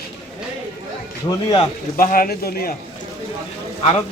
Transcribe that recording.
ধনিয়া, বাহারানি ধনিয়া। আরো।